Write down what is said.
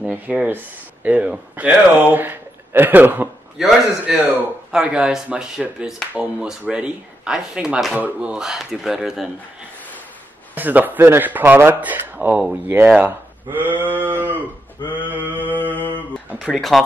And here's ew. Ew. Ew. Yours is ew. Alright guys, my ship is almost ready. I think my boat will do better than... This is the finished product. Oh yeah. Boo. Boo. I'm pretty confident.